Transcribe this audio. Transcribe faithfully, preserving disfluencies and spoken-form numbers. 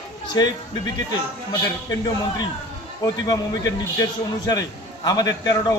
সেই পরিপ্রেক্ষিতে আমাদের কেন্দ্রীয় মন্ত্রী প্রতিমা ভৌমিকের নির্দেশ অনুসারে আমাদের তেরোটা।